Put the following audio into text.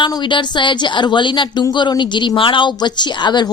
ઈડર શહેર, જે અરવલ્લીના ડુંગરોની ગિરિમાળાઓ વચ્ચે આવેલ.